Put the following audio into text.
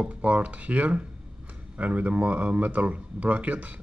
Part here and with a metal bracket.